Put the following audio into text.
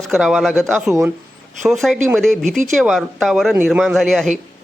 करावा लागत असून सोसायटीमध्ये भीतीचे वातावरण निर्माण झाले आहे.